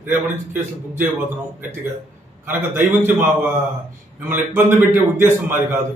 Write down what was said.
రేపటి నుంచి కేసులు బుక్ చేయబోతున్నాం గట్టిగా. కనుక దయవుంచి మిమ్మల్ని ఇబ్బంది పెట్టే ఉద్దేశం మాది కాదు.